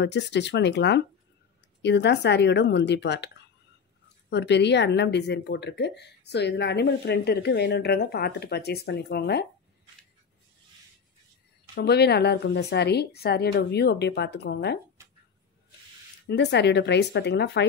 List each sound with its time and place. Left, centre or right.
0.0 s speech: left
4.3 s speech: left
11.7 s speech: left
16.3 s speech: left